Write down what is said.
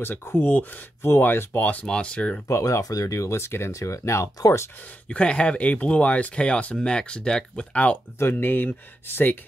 Was a cool Blue Eyes boss monster, but without further ado, let's get into it. Now, of course, you can't have a Blue Eyes Chaos Max deck without the namesake.